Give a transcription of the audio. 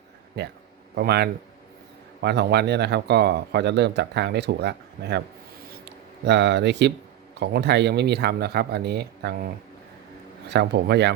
เนี่ยประมาณ วันสองวันเนี่ยนะครับ ก็พอจะเริ่มจับทางได้ถูกแล้วนะครับ ในคลิปของคนไทยยังไม่มีทำนะครับ อันนี้ทางผมพยายาม